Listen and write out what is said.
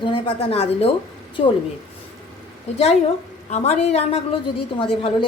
ধনে পাতা না দিলেও চলবে। তো যাই হোক, আমার এই রান্নাগুলো যদি তোমাদের ভালো